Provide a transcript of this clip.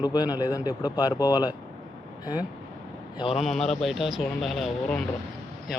ఉండిపోయాను, లేదంటే ఎప్పుడో పారిపోవాలి. ఎవరైనా ఉన్నారా బయట చూడండి, అసలు ఎవరు ఉండరు.